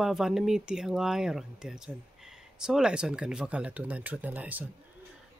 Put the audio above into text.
Van ami tih a ngai a rawn tia chuan saw laiah sawn kan va kal a tuna an thutna laiah sawn.